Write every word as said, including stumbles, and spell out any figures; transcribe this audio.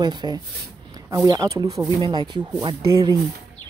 Welfare. And we are out to look for women like you who are daring.